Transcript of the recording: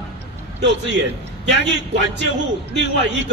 幼稚园，今日县政府另外一个。